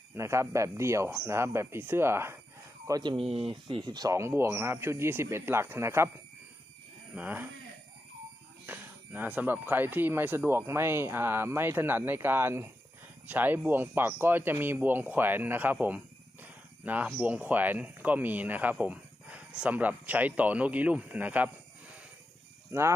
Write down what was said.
นะครับแบบเดี่ยวนะครับแบบผีเสื้อ ก็จะมี 42 บ่วงนะครับ ชุด 21 หลักนะครับ นะสำหรับใครที่ไม่สะดวกไม่ถนัดในการ ใช้บ่วงปักก็จะมีบ่วงแขวนนะครับผม นะบ่วงแขวนก็มีนะครับผม สำหรับใช้ต่อนกอีลุ่มนะครับ นะ